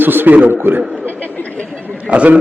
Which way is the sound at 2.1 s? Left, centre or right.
Right.